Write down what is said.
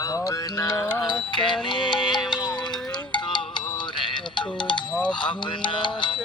ভাবনা কেনে মন তোর এত ভাবনা।